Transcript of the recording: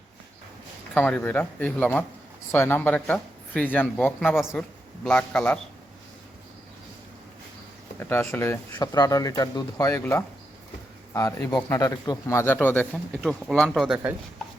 খামারি ভাইরা, এই হলো আমার 6 নাম্বার একটা ফ্রিজিয়ান বকনা বাছুর, ব্ল্যাক কালার। এটা আসলে 17-18 লিটার দুধ হয় এগুলা। আর এই বকনাটার একটু মাজাটাও দেখেন, একটু ওলানটাও দেখাই।